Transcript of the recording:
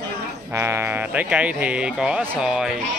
Trái cây thì có xoài.